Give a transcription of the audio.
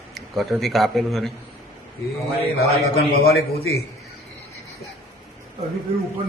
કટરથી કાપેલું છે ને? એ નાના કાકાને પવાલી ગોતી. હજુ પેલું ઉપર.